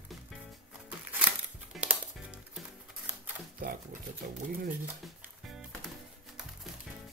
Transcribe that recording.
Так вот это выглядит.